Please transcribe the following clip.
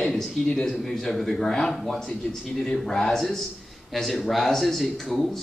It is heated as it moves over the ground. Once it gets heated, it rises. As it rises, it cools.